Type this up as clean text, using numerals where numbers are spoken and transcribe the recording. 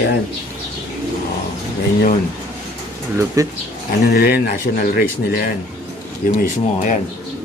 Yan. Oh, yan yun. Lupit. Ano nila yan, national race nila yan. Yung mismo, ayan.